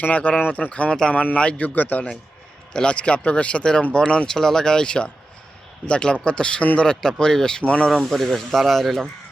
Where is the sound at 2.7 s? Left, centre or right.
Centre.